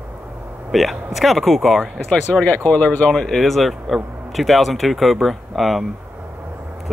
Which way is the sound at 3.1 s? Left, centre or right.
Centre.